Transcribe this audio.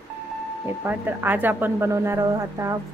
हे पहा, तर आज आपण बनवणार आहोत आता.